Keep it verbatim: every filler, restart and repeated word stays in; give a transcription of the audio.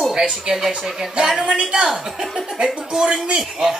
Tricycle ya second time. Yan naman ito. May bukuring mi. Oh.